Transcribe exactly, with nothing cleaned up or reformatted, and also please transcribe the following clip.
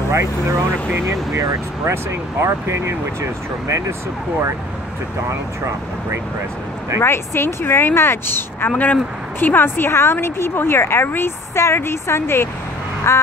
Right to their own opinion. We are expressing our opinion, which is tremendous support to Donald Trump, a great president. Thank right, thank you very much. I'm gonna keep on see how many people here every Saturday, Sunday. Uh,